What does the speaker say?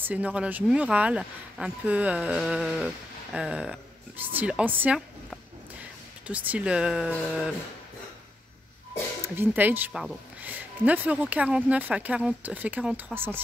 C'est une horloge murale, un peu style ancien, plutôt style vintage, pardon. 9,49 € à 40, fait 43 cm.